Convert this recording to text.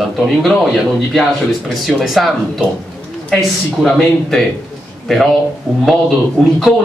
Antonio Ingroia, non gli piace l'espressione santo, è sicuramente però un modo, un'icona.